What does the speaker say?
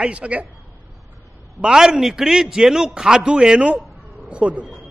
ખાઈ શકે? બહાર નીકળી જેનું ખાધું એનું ખોદું.